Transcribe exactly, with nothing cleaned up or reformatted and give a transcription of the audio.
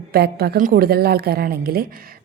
Back Pakkam കൂടുതലുള്ള ആൾക്കാരാണെങ്കിൽ.